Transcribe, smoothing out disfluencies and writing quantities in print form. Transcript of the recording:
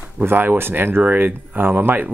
with iOS and Android. I might